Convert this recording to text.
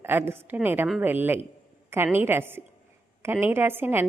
அதிர்ஷ்ட நிறம் வெள்ளை. கன்னிராசி. கன்னிராசி.